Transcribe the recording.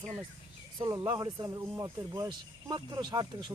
সাল্লাল্লাহু আলাইহি সাল্লামের উম্মতের বয়স মাত্র 60 থেকে।